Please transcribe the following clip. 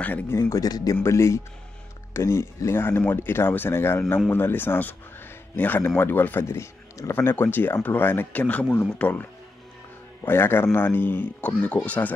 Waxee rek, ñu ko jote dem ba léegi que ni li nga xam ne moo di état bu Sénégal nangu na licence li nga xam ne moo di Walfadjri. La fa nekkoon ci employé nag, kenn xamul nu mu toll, waaye yaakaar naa ni comme ni ko Oustaz.